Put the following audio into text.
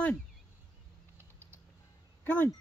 On. Come on.